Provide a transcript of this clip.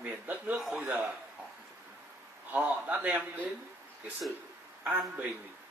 Miền đất nước bây giờ, họ đã đem đến cái sự an bình.